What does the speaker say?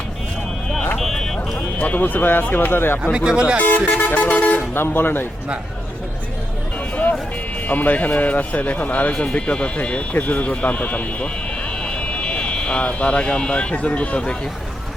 কত বলছে ভাই আজকে বাজারে আপনার? আমি কেবলই আসছি। কেমন আসছেন? দাম বলে নাই? না। আমরা এখানে রাজশাহীর এখন আরেকজন বিক্রেতা থেকে খেজুরের গুড় দামটা জানবো। আর তার আগে আমরা খেজুরের গুড়টা দেখি।